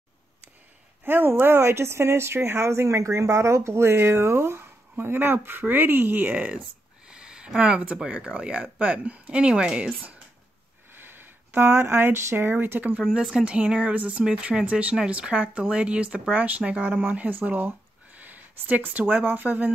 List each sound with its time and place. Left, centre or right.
1.0 s speech: right
1.6 s speech: right
7.1 s a sound: centre
8.0 s speech: centre
11.0 s speech: right
12.5 s speech: right
13.3 s speech: right